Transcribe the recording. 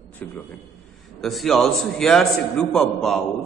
সেগুলোকে। তো she also hears a group of boughs.